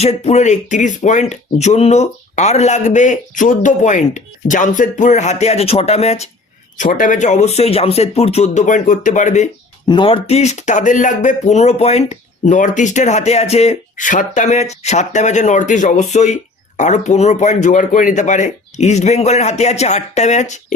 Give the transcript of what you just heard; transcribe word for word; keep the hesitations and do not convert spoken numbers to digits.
জামশেদপুরের একত্রিশ পয়েন্ট জন্য আর লাগবে চোদ্দো পয়েন্ট। জামশেদপুরের হাতে আছে ছটা ম্যাচ, ছটা ম্যাচে অবশ্যই জামশেদপুর চোদ্দো পয়েন্ট করতে পারবে। নর্থ ইস্ট, তাদের লাগবে পনেরো পয়েন্ট। নর্থ ইস্টের হাতে আছে সাতটা ম্যাচ, সাতটা ম্যাচে নর্থ ইস্ট অবশ্যই আরও পনেরো পয়েন্ট জোগাড় করে নিতে পারে। ইস্ট বেঙ্গলের হাতে আছে আটটা ম্যাচ।